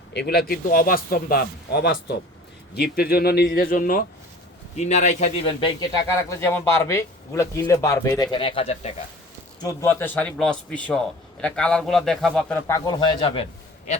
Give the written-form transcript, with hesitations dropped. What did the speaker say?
এগুলা কিন্তু অবাস্তব দাম, অবাস্তব। গিফটের জন্য, নিজেদের জন্য কিনা রাইখা দিবেন। ব্যাংকে টাকা রাখলে যেমন বাড়বে, এগুলো কিনলে বাড়বে। দেখেন 1000 টাকা, 14 হাতের শাড়ি, ব্লাউজ পিস সহ। এটা কালারগুলো দেখাবো, আপনারা পাগল হয়ে যাবেন।